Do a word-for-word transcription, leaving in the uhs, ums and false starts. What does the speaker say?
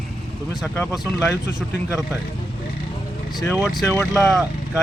तुम्ही सकाळपासून लाईव्हचं शूटिंग करताय, शेवट शेवटला.